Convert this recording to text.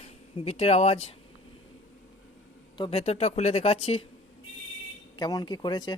বিটের আওয়াজ। তো ভেতরটা খুলে দেখাচ্ছি কেমন কি করেছে।